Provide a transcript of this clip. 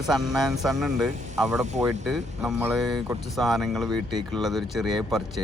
Sun and sun ഉണ്ട്. അവിടെ പോയിട്ട് നമ്മൾ കുറച്ച് സാധനങ്ങൾ വീട്ടിലേക്കുള്ളത് ഒരു ചെറിയ പർച്ചേസ്.